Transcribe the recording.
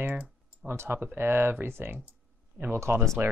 Layer on top of everything. And we'll call this layer